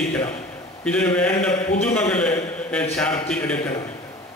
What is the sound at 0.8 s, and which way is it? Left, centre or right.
Mantra, centre.